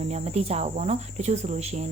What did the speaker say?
များများမသိကြဘူးပေါ့နော်။တချို့ဆိုလို့ရှိရင်။